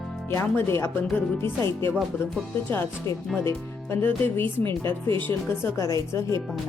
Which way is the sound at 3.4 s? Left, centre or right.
Left.